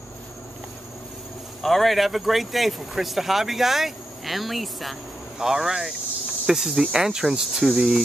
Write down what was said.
All right, have a great day from Chris the Hobby Guy. And Lisa. All right. This is the entrance to the